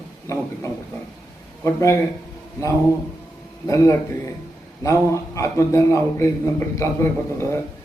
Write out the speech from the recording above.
ನಮಗೆ ಕೊಡ್ತಾರೆ. ಕೊಟ್ಟ ಮ್ಯಾಗ ನಾವು ಧನ್ಯರಾಗ್ತೀವಿ. ನಾವು ಆತ್ಮಜ್ಞಾನ ಅವ್ರ ಕಡೆ ನಮ್ಮ ಕಡೆ ಟ್ರಾನ್ಸ್ಫರ್ ಆಗಿ ಬರ್ತದೆ.